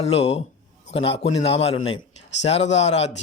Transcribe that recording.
కొన్ని నామాలు ఉన్నాయి. శారదారాధ్య.